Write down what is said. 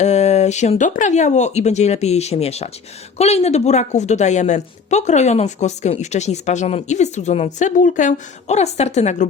się doprawiało i będzie lepiej jej się mieszać. Kolejne do buraków dodajemy pokrojoną w kostkę i wcześniej sparzoną i wystudzoną cebulkę oraz starte na grubo.